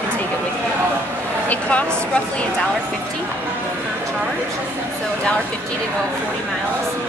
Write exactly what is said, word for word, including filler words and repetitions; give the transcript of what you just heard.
Take it with you. It costs roughly a dollar fifty per charge, so a dollar fifty to go forty miles.